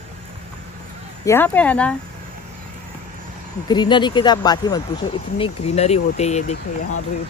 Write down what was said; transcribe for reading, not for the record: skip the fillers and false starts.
यहाँ पे है ना ग्रीनरी की तो आप बात ही मत पूछो, इतनी ग्रीनरी होती है। ये देखो यहाँ पे।